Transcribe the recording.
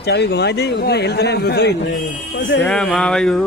चाबी घुमा दी उसने हिलते में। सेम। हाँ भाई।